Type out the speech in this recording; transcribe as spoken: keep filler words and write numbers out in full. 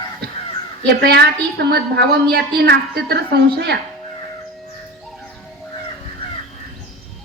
य प्रयाती समद्भावम याती नास्त्यत्र संशया.